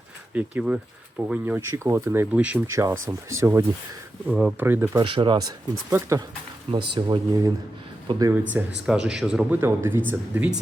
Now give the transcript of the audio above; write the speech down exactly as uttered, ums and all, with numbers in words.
Які ви повинні очікувати найближчим часом. Сьогодні е, прийде перший раз інспектор. У нас сьогодні він подивиться, скаже, що зробити. От дивіться, дивіться.